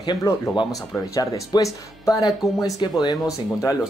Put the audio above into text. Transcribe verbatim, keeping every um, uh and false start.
Ejemplo, lo vamos a aprovechar después para cómo es que podemos encontrar los